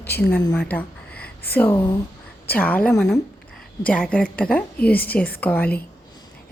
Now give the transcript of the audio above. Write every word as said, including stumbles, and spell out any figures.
వచ్చిందనమాట. సో చాలా మనం జాగ్రత్తగా యూజ్ చేసుకోవాలి.